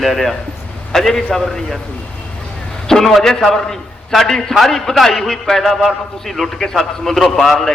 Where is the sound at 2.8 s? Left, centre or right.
Centre.